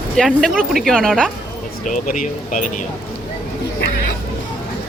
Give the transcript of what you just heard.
രണ്ടും കൂടെ കുടിക്കുവാണോടാ? സ്ട്രോബെറിയോ പവനിയോ?